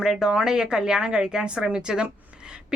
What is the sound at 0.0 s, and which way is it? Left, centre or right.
Speech, centre.